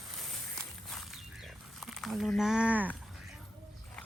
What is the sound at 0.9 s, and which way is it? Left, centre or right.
Wild animals, centre.